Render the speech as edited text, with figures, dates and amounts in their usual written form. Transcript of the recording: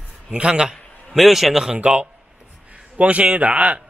你看看，没有显得很高，光线有点暗。